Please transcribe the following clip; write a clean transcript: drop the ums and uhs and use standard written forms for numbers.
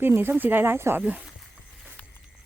ปีนี้ส่งสิได้หลายสอบอยู่.